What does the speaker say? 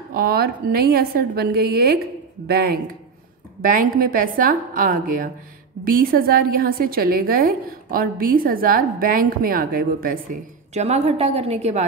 और नई एसेट बन गई एक बैंक, बैंक में पैसा आ गया। 20,000 यहाँ से चले गए और 20,000 बैंक में आ गए। वो पैसे जमा घटा करने के बाद।